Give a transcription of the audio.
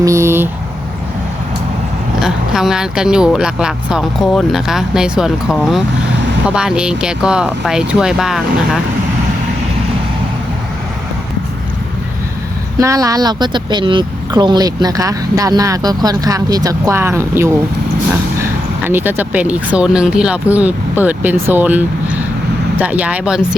มี ทำงานกันอยู่หลักๆ2คนนะคะ ในส่วนของ พ่อบ้านเองแกก็ไปช่วยบ้างนะคะ หน้าร้านเราก็จะเป็นโครงเหล็กนะคะ ด้านหน้าก็ค่อนข้างที่จะกว้างอยู่ อันนี้ก็จะเป็นอีกโซนหนึ่งที่เราเพิ่งเปิดเป็นโซน จะย้ายบอล